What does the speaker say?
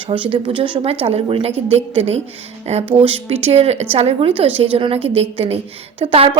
সরস্বতী পুজোর সময় চালের গুঁড়ি নাকি দেখতে নেই, পৌষ পিঠের চালের গুঁড়ি তো সেই জন্য নাকি দেখতে নেই। তো তারপর।